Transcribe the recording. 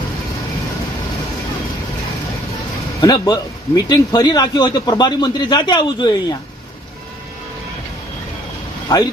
અને મિટિંગ ફરી રાખી હોય તો પ્રભારી મંત્રી જાતે આવવું જોઈએ અહીંયા. આવી.